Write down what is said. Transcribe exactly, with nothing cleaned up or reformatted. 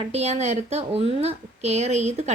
Cut ചെയ്യാൻ നേരത്ത് ഒന്ന് കെയർ ചെയ്ത്.